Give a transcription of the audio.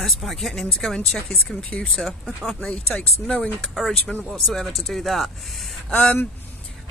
By getting him to go and check his computer. He takes no encouragement whatsoever to do that.